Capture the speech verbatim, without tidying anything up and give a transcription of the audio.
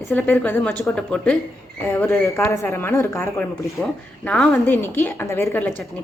சில பேருக்கு வந்து மொச்சக்கொட்டை போட்டு ஒரு காரசாரமான ஒரு காரக்குழம்பு பிடிக்கும். நான் வந்து இன்றைக்கி அந்த வேர்க்கடலை சட்னி.